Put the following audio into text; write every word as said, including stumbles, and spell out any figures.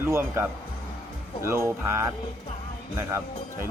ร่วมกับ low pass นะครับใช้